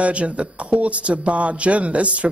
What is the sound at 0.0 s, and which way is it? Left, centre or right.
Speech, right.